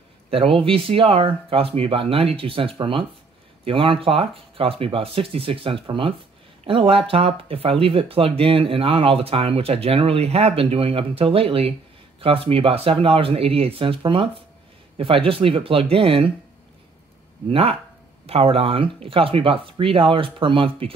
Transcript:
That old VCR cost me about 92 cents per month. The alarm clock cost me about 66 cents per month. And the laptop, if I leave it plugged in and on all the time, which I generally have been doing up until lately, costs me about $7.88 per month. If I just leave it plugged in, not powered on, it costs me about $3 per month.